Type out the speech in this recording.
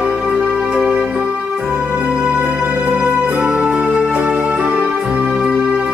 (no speech)